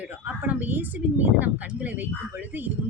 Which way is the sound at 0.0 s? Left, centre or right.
Right.